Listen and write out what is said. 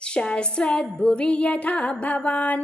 शश्वद्भुवि यथा भवान्।